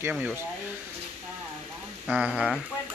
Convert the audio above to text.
Aquí, amigos. Ajá.